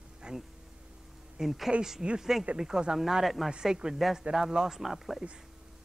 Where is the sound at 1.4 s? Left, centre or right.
Centre.